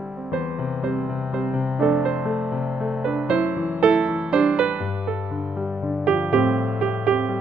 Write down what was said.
(no speech)